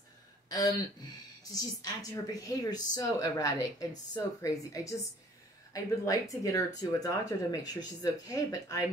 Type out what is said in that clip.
She's acting, her behavior is so erratic and so crazy. I would like to get her to a doctor to make sure she's okay, but I'm